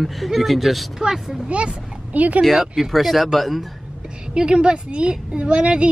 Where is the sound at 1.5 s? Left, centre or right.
Right.